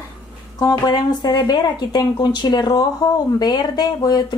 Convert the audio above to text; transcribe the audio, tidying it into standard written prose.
Como pueden ustedes ver, aquí tengo un chile rojo, un verde. Voy a